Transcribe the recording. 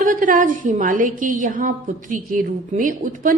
पर्वतराज हिमालय के यहाँ पुत्री के रूप में उत्पन्न।